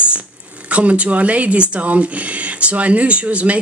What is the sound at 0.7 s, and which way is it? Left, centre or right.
A woman's voice, right.